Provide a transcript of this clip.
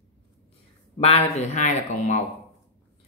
3 trừ 2 là còn 1.